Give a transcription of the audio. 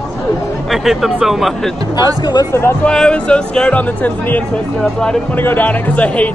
I hate them so much. Ask Alyssa, that's why I was so scared on the Tanzanian Twister. That's why I didn't want to go down it, because I hate